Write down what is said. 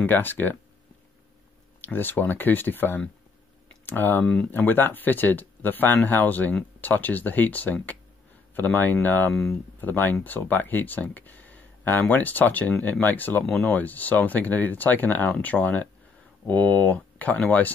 Gasket, this one, Acoustifan, and with that fitted, the fan housing touches the heatsink for the main sort of back heatsink, and when it's touching, it makes a lot more noise. So I'm thinking of either taking it out and trying it, or cutting away